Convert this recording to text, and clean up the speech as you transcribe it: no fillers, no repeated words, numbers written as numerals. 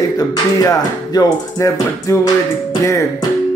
The B.I., yo, never do it again.